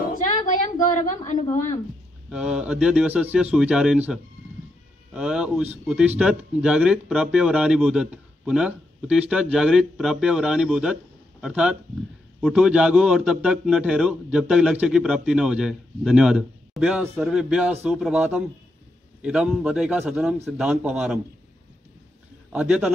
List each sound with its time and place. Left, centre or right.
0.8 s a woman's voice: left
2.2 s a man's voice: centre
22.5 s a man's voice: centre